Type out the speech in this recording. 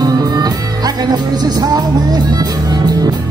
I can never resist how man.